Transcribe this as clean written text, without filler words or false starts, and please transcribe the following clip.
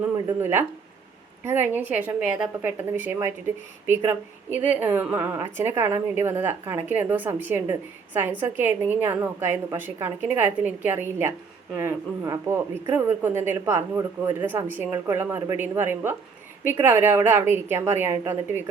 മിണ്ടുന്നില്ല. അത് കഴിഞ്ഞതിന് ശേഷം വേദ അപ്പോൾ പെട്ടെന്ന് വിഷയം മാറ്റിയിട്ട് വിക്രം ഇത് അച്ഛനെ കാണാൻ വേണ്ടി വന്നതാണ്, കണക്കിനെന്തോ സംശയമുണ്ട്, സയൻസൊക്കെ ആയിരുന്നെങ്കിൽ ഞാൻ നോക്കായിരുന്നു, പക്ഷേ കണക്കിന്റെ കാര്യത്തിൽ എനിക്കറിയില്ല. അപ്പോൾ വിക്രം ഇവർക്കൊന്ന് എന്തെങ്കിലും പറഞ്ഞു കൊടുക്കുമോ അവരുടെ സംശയങ്ങൾക്കുള്ള മറുപടി എന്ന് പറയുമ്പോൾ വിക്രം അവരവിടെ അവിടെ ഇരിക്കാൻ പറയാണ് കേട്ടോ. എന്നിട്ട് വിക്രം.